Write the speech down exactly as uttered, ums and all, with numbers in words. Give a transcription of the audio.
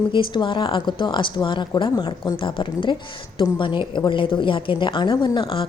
ನಿಮಗೆ ಎಷ್ಟು ವಾರ ಆಗುತ್ತೋ ಅಷ್ಟು ವಾರ ಕೂಡ ಮಾಡ್ಕೊತಾ ಬಂದರೆ ತುಂಬಾ ಒಳ್ಳೆಯದು. ಯಾಕೆಂದರೆ ಹಣವನ್ನು.